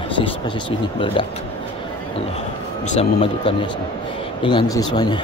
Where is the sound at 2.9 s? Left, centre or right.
Left.